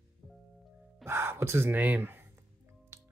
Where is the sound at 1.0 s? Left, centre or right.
Right.